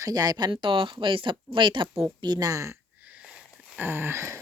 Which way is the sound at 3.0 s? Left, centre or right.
Centre.